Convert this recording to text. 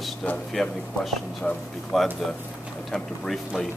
If you have any questions, I'd be glad to attempt to briefly.